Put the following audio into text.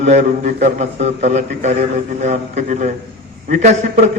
रुंदीकरणाचं तलाठी कार्यालय दिलंय, अमकं दिलंय. विकास ही प्रक्रिया.